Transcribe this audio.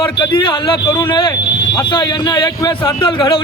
कधीही हल्ला करू नये असा यांना एक वेळेस अद्दल घडवली.